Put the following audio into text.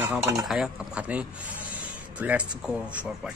खाऊं, अपन नहीं खाया, अब खाते हैं। तो let's go for party.